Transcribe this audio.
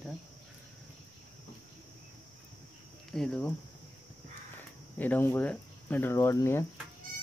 এই দেখো, এরকম করে একটা রড নিয়ে।